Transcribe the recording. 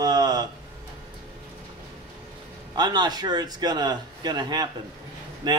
I'm not sure it's gonna happen. Now.